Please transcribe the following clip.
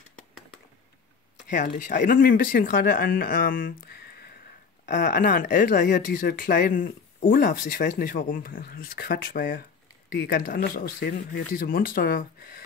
Herrlich. Erinnert mich ein bisschen gerade an Anna und Elsa hier, diese kleinen Olafs. Ich weiß nicht warum. Das ist Quatsch, weil die ganz anders aussehen. Hier diese Monster.